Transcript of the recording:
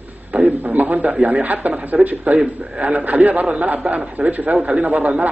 طيب ما هو انت يعني حتى ما اتحسبتش. طيب أنا خلينا بره الملعب بقى، ما اتحسبتش فاول، خلينا بره الملعب.